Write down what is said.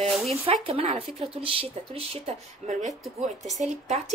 وينفعك كمان على فكرة طول الشتاء، طول الشتاء اما الولاد تجوع التسالي بتاعتي.